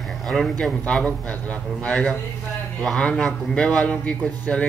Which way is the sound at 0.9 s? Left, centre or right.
Centre.